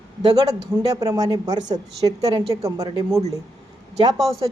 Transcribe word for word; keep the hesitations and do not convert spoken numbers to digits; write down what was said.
दगड धोंड्याप्रमाणे बरसत शेतकऱ्यांचे कंबरडे मोडले. ज्या पावसाची.